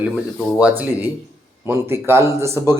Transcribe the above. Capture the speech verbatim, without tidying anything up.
म्हणजे तो वाचली ती, म्हणून ती काल जसं बघ.